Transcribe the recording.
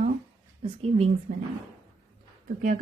उसकी विंग्स बनाएंगे। तो क्या